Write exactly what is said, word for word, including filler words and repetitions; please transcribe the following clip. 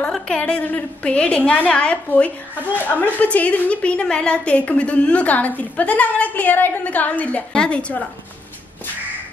കളറൊക്കെ ആഡ് ചെയ്തുകൊണ്ട് ഒരു പേടി എങ്ങാനും ആയ പോയി. അപ്പോൾ നമ്മളിപ്പോൾ ചെയ്ത് ഇനി പിന്നെ മേലെ അത് തേക്കുമ്പോൾ ഇതൊന്നും കാണത്തില്ല. ഇപ്പൊ തന്നെ അങ്ങനെ ക്ലിയർ ആയിട്ടൊന്നും കാണുന്നില്ല. ഞാൻ തേച്ചോളാം.